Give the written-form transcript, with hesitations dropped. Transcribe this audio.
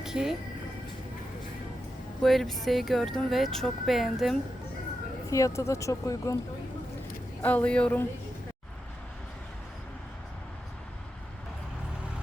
Ki bu elbiseyi gördüm ve çok beğendim. Fiyatı da çok uygun. Alıyorum.